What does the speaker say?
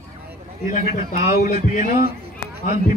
ඊළඟට තාවුල තියෙනවා. අන්තිම.